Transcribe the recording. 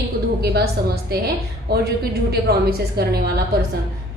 इनको धोखेबाज समझते हैं और जो कि झूठे प्रोमिसेस करने वाला पर्सन।